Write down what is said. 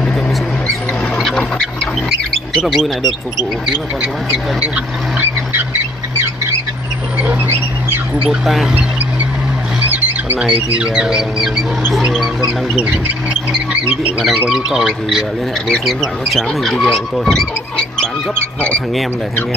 Kênh sức khỏe xe của tôi. Rất là vui này được phục vụ quý bà con cô bác trên kênh nhé. Kubota. Con này thì xe dân đang dùng. Quý vị mà đang có nhu cầu thì liên hệ với số điện thoại có trám hình video của tôi. Bán gấp hộ thằng em để thằng em.